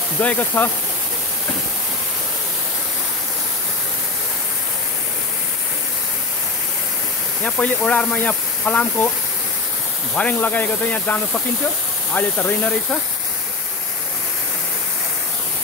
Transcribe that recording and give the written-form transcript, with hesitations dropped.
गएको छ। यहाँ पहिले ओडारमा यहाँ फलामको भर्याङ लगाएको थियो, यहाँ जान सकिन्थ्यो, अहिले त रहेन रहेछ।